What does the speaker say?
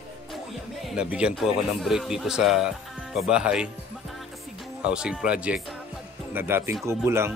Nabigyan po ako ng break dito sa pabahay, housing project na dating kubo lang.